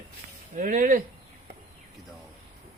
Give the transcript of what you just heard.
Ready ready. কিতা?